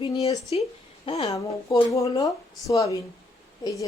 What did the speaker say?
নিয়ে এসেছি। হ্যাঁ, করবো হলো সোয়াবিন। এই যে।